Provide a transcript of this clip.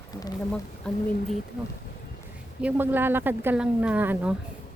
Ang ganda mag-unwind dito. Yung maglalakad ka lang na ano,